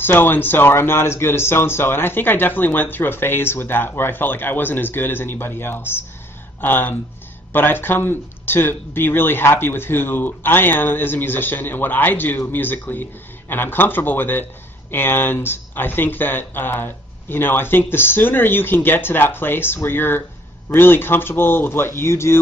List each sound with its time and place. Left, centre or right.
0.0 s speech: left